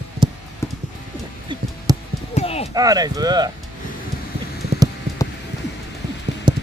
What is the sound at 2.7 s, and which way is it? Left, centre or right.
Speech, centre.